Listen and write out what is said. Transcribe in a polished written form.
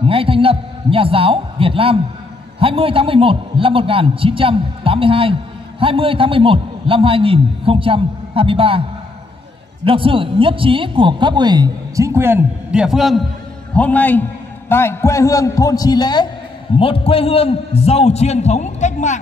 Ngày thành lập Nhà giáo Việt Nam 20 tháng 11 năm 1982, 20 tháng 11 năm 2023. Được sự nhất trí của cấp ủy, chính quyền địa phương, hôm nay tại quê hương thôn Tri Lễ, một quê hương giàu truyền thống cách mạng.